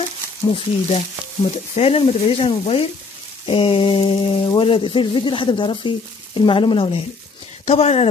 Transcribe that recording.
مفيدة فعلا. ما تبعديش عن الموبايل ولا تقفلي الفيديو لحد ما تعرفي المعلومة اللي هقولها لك. طبعا أنا.